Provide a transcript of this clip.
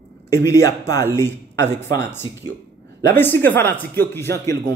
Epi li ap pale avèk fanatik yo. L ap esplike fanatik yo kijan ke l gon.